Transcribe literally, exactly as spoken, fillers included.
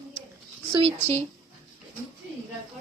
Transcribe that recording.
스위치.